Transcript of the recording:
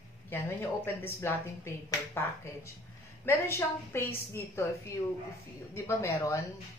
Yan, when you open this blotting paper package, meron siyang paste dito. If you, di ba meron?